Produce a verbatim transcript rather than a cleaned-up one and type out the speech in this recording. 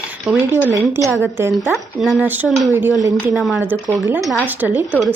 Video lengthy ಆಗುತ್ತೆ ಅಂತ ನಾನು ಅಷ್ಟೊಂದು ವಿಡಿಯೋ ಲೆಂತಿನ ಮಾಡೋದಕ್ಕೆ ಹೋಗಿಲ್ಲ, ಲಾಸ್ಟಲ್ಲಿ ತೋರಿಸ್ತೀನಿ.